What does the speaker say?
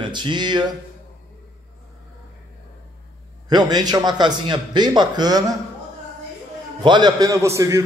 Garantia. Realmente é uma casinha bem bacana. Vale a pena você vir.